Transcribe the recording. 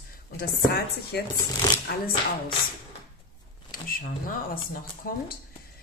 Und das zahlt sich jetzt alles aus. Schauen wir mal, was noch kommt.